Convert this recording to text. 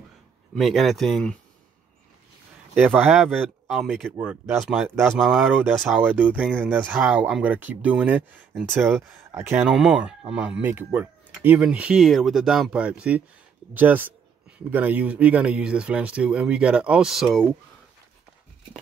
Make anything. If I have it, I'll make it work. That's my motto. That's how I do things, and that's how I'm gonna keep doing it until I can't no more. I'm gonna make it work. Even here with the downpipe, see, just we're gonna use this flange too, and we gotta also.